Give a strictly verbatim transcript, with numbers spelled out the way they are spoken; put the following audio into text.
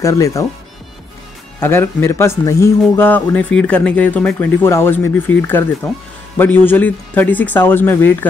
कर लेता हूँ। अगर मेरे पास नहीं होगा उन्हें फीड करने के लिए तो मैं twenty four hours में भी फीड कर देता हूँ, but usually thirty six hours में वेट कर।